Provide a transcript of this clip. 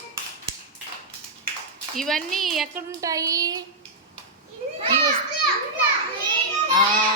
ఇవన్నీ ఎక్కడుంటాయి?